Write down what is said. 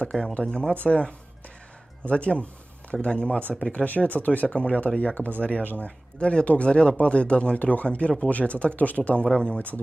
Такая вот анимация. Затем, когда анимация прекращается, то есть аккумуляторы якобы заряжены. И далее ток заряда падает до 0,3 ампера. Получается так, то, что там выравнивается.